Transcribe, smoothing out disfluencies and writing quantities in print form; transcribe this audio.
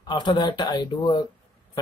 After that, I do a